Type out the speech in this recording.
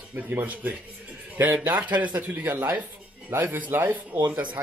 mit jemandem spricht. Der Nachteil ist natürlich an live. Live ist live und das heißt,